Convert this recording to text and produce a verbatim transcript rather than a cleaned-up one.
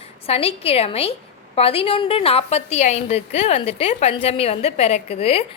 சனிக்கிழமை பதினொன்று நாற்பத்தி ஐந்துக்கு வந்துட்டு பஞ்சமி வந்து பிறக்குது.